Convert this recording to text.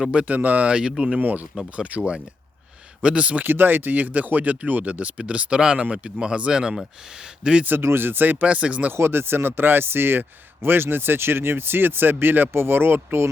Робити на їду не можуть, на харчування. Ви десь викидаєте їх, де ходять люди, десь під ресторанами, під магазинами. Дивіться, друзі, цей песик знаходиться на трасі Вижниця-Чернівці, це біля повороту.